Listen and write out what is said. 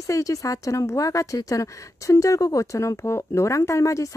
세이지 4,000원, 무화과 7,000원, 춘절국 5,000원, 노랑 달맞이.